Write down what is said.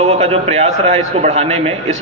लोगों का जो प्रयास रहा है इसको बढ़ाने में, इस।